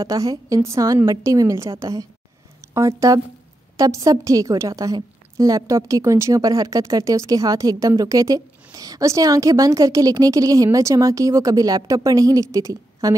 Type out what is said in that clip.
है, इंसान मट्टी में मिल जाता है और तब सब ठीक हो जाता है। लैपटॉप की कुंजियों पर हरकत करते उसके हाथ एकदम रुके थे। उसने आंखें बंद करके लिखने के लिए हिम्मत जमा की। वो कभी लैपटॉप पर नहीं लिखती थी।